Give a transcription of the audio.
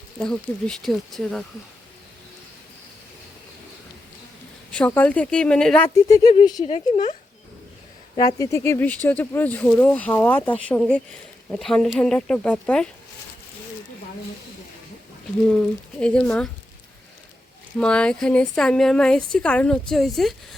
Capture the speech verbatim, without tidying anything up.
দেখো কি বৃষ্টি হচ্ছে, দেখো সকাল থেকেই, মানে রাত্রি থেকে বৃষ্টি নাকি মা? রাত্রি থেকে বৃষ্টি হচ্ছে, পুরো ঝোড়ো হাওয়া, তার সঙ্গে ঠান্ডা ঠান্ডা একটা ব্যাপার। হুম, এই যে মা, মা এখানে এসছে, আমি আর মা এসেছি, কারণ হচ্ছে ওই যে।